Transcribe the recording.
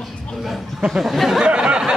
Okay.